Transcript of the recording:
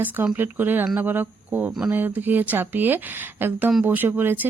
Complete করে রান্না বাড়া মানে ওদিকে চাপিয়ে একদম বসে পড়েছি।